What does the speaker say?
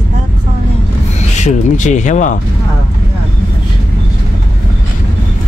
Sự mình chỉ hết vào.